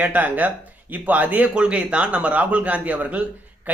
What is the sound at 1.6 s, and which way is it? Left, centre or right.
Speech, right.